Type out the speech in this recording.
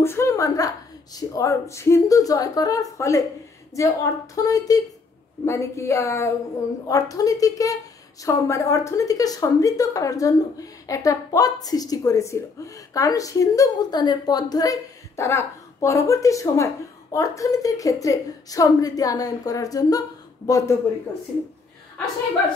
মুসলমানরা সিন্ধু জয় করার ফলে যে অর্থনৈতিক মানে কি অর্থনীতিকে সমৃদ্ধ করার জন্য একটা পথ সৃষ্টি করেছিল। কারণ সিন্ধু মুলতানের পথ ধরে তারা পরবর্তী সময় অর্থনীতির ক্ষেত্রে সমৃদ্ধি আনয়ন করার জন্য বদ্ধপরিকর ছিল। আসলে এবার।